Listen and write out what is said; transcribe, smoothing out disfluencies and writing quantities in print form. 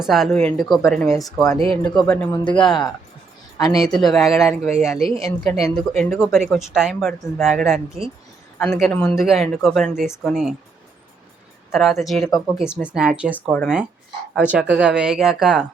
గసగసాలు, ఎండు కొబ్బరిని వేసుకోవాలి. ఎండు కొబ్బరిని ముందుగా ఆ నేతిలో వేగడానికి వేయాలి. ఎందుకంటే ఎండు కొబ్బరి కొంచెం టైం పడుతుంది వేగడానికి. అందుకని ముందుగా ఎండు కొబ్బరిని తీసుకొని తర్వాత జీడిపప్పు, కిస్మిస్ని యాడ్ చేసుకోవడమే. అవి చక్కగా వేగాక.